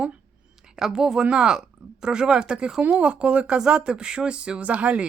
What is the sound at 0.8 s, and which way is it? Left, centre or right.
Speech, centre.